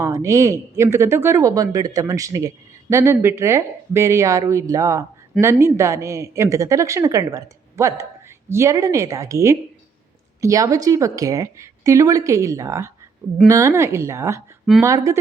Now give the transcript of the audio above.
ನಾನೇ ಎಂಬತಕ್ಕಂಥ ಗರ್ವ ಬಂದುಬಿಡುತ್ತೆ ಮನುಷ್ಯನಿಗೆ. ನನ್ನನ್ನು ಬಿಟ್ಟರೆ ಬೇರೆ ಯಾರೂ ಇಲ್ಲ, ನನ್ನಿಂದಾನೇ ಎಂಬತಕ್ಕಂಥ ಲಕ್ಷಣ ಕಂಡು ಬರುತ್ತೆ ಒಂದು. ಎರಡನೇದಾಗಿ, ಯಾವ ಜೀವಕ್ಕೆ ತಿಳುವಳಿಕೆ ಇಲ್ಲ, ಜ್ಞಾನ ಇಲ್ಲ, ಮಾರ್ಗದ.